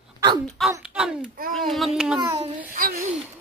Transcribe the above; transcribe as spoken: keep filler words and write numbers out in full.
Um, um, um, um, um, um.